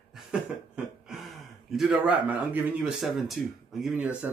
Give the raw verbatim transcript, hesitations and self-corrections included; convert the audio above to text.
You did all right, man. I'm giving you a seven two. I'm giving you a seven.